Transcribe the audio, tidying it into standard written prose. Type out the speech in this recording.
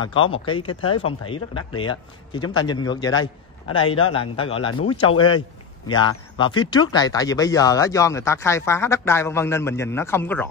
Có một cái thế phong thủy rất là đắc địa. Thì chúng ta nhìn ngược về đây, ở đây đó là người ta gọi là núi Châu Ê. Dạ, và phía trước này tại vì bây giờ á, do người ta khai phá đất đai vân vân nên mình nhìn nó không có rõ.